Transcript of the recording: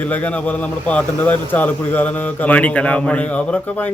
അതുപോലെ നമ്മുടെ പാട്ടിന്റെതായിട്ടുള്ള ചാലക്കുടിക്കാരൻ മണി, കലാമണി. അവരൊക്കെ.